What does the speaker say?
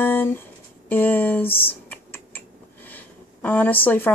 One is honestly from